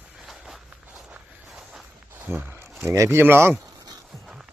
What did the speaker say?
ยังไงพี่จำลอง